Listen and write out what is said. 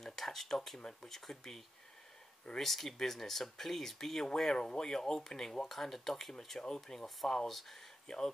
An attached document, which could be risky business. So please be aware of what you're opening, what kind of documents you're opening or files you're opening.